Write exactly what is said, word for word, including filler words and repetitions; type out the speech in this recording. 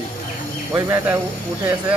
ওই মেয়েটা উঠে এসে।